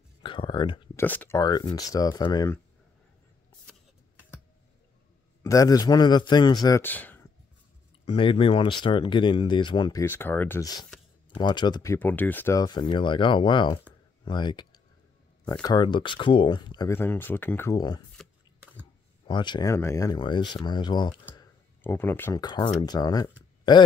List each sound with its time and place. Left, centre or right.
0.2 s a sound: left
1.0 s speech: centre
5.4 s speech: centre
8.0 s speech: left
10.0 s speech: centre
18.1 s a sound: centre
19.2 s speech: centre